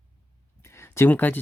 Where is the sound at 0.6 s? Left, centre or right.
Left.